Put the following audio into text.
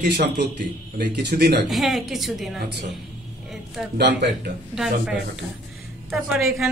কি সম্প্রতি, মানে কিছুদিন আগে? হ্যাঁ, কিছুদিন আগে। আচ্ছা। ডান পায়েরটা? ডান পায়েরটা। তারপরে এখানে।